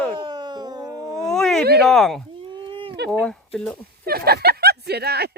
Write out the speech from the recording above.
โอ้ยพี่น้อง โอ้ยเป็นลม เสียดาย